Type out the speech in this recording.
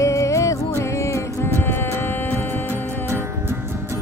हुए हैं।